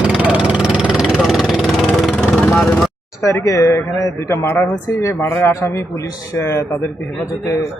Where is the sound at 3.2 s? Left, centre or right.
Left.